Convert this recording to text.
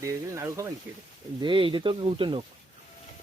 দিয়ে গেলে নাড়ু খাবেন কি? দে, এইটা তোকে উঠে নোক।